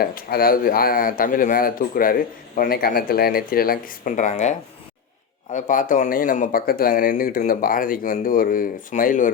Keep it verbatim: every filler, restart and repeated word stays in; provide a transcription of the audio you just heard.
அதாவது தமிழை மேலே தூக்குறாரு. உடனே கன்னத்தில் நெத்திலெல்லாம் கிஸ் பண்ணுறாங்க. அதை பார்த்த உடனே நம்ம பக்கத்தில் அங்கே நின்றுக்கிட்டு இருந்த பாரதிக்கு வந்து ஒரு ஸ்மைல் வருது.